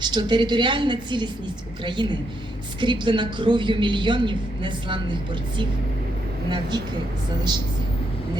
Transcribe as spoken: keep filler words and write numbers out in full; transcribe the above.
Що територіальна цілісність України, скріплена кров'ю мільйонів незламних борців, навіки залишиться.